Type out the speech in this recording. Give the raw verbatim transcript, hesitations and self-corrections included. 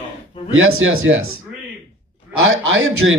Yes, yes, yes. I, I am dreaming.